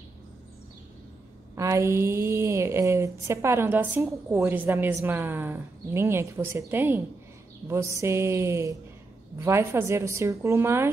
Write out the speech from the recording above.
Aí, separando as 5 cores da mesma linha que você tem, você vai fazer o círculo mágico.